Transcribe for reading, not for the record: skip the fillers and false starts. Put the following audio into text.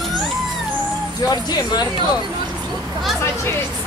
Đorđe, Marko. Sad će.